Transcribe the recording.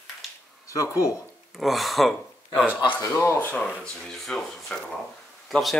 Dat is wel cool. Wow. Ja, dat is €8 of zo. Dat is niet zoveel voor zo'n vette lamp. Klap.